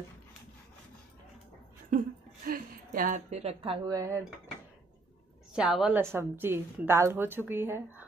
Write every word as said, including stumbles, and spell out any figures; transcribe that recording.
यहाँ पे रखा हुआ है चावल और सब्जी, दाल हो चुकी है।